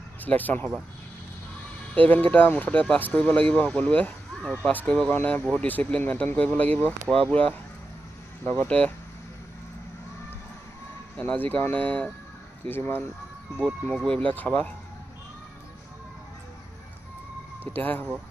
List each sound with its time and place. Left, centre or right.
0.2 s speech: left
2.0 s speech: left
11.1 s speech: centre
13.8 s speech: centre
14.2 s speech: left
17.7 s speech: left